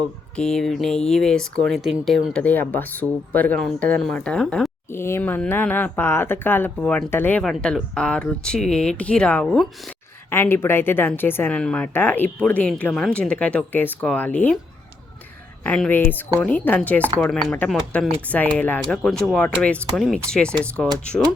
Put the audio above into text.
నెయ్యి వేసుకొని తింటే ఉంటుంది, అబ్బా సూపర్గా ఉంటుంది అనమాట. ఏమన్నా నా పాతకాలపు వంటలే వంటలు, ఆ రుచి ఏటికి రావు. అండ్ ఇప్పుడైతే దంచేసాను అనమాట. ఇప్పుడు దీంట్లో మనం చింతకాయ తొక్కేసుకోవాలి. అండ్ వేసుకొని దంచేసుకోవడమే అనమాట. మొత్తం మిక్స్ అయ్యేలాగా కొంచెం వాటర్ వేసుకొని మిక్స్ చేసేసుకోవచ్చు.